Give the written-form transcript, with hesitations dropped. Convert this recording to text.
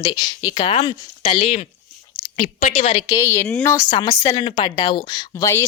ఇక తల్లి, ఇప్పటి వరకే ఎన్నో సమస్యలను పడ్డావు. వయసు.